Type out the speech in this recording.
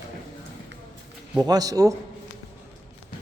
Bukas, oh.